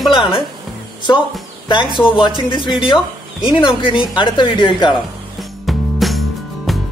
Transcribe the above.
ആണ്. So thanks for watching this video. ഇനി നമുക്ക് ഇനി അടുത്ത വീഡിയോയിൽ കാണാം.